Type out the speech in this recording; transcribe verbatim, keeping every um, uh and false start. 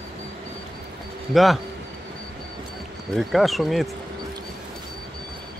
Да, река шумит.